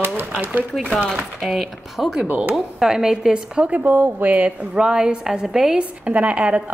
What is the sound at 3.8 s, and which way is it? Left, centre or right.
Speech, right.